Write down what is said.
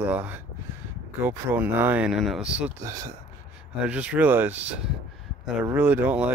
The GoPro 9, and it was so, I just realized that I really don't like.